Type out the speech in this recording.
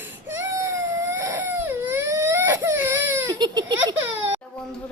বন্ধুরা।